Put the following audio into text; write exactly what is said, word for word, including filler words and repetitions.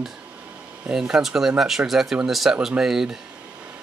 And consequently, I'm not sure exactly when this set was made.